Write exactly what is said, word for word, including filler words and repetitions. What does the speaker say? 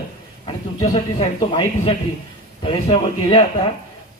आणि तुमच्यासाठी सांगतो, माहितीसाठी, तळेसाहेब गेले आता.